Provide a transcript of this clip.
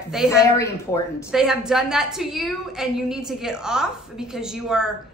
Very important. They have done that to you, and you need to get off because you are